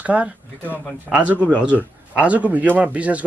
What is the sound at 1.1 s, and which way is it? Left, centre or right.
Speech, centre.